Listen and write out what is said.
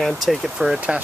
And take it for a test.